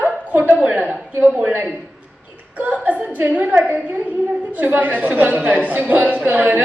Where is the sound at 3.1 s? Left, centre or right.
Right.